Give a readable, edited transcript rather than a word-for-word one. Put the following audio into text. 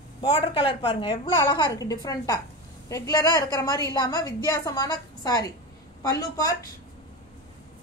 Border colour பாருங்கள், எவ்வளோ அழகாக இருக்குது. டிஃப்ரெண்ட்டாக ரெகுலராக இருக்கிற மாதிரி இல்லாமல் வித்தியாசமான சாரி. பல்லு பார்ட்.